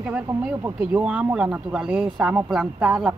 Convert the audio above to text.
Que ver conmigo porque yo amo la naturaleza, amo plantar las